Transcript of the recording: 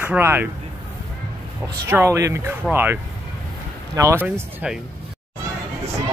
Crow. Australian crow. Now that's his team.